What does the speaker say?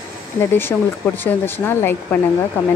இந்த டிஷ் உங்களுக்கு பிடிச்சிருந்துச்சுன்னா லைக் பண்ணுங்கள், கமெண்ட்.